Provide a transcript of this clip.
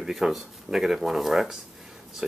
It becomes negative 1 over x. So